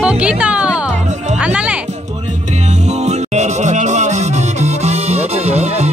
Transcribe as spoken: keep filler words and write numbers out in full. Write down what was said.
Poquito. Ándale.